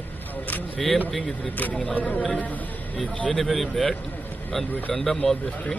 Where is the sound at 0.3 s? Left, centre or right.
Left.